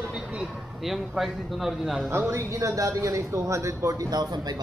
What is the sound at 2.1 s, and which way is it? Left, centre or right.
A man's voice, right.